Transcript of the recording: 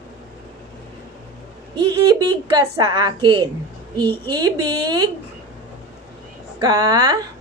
Iibig ka sa akin. Iibig ka.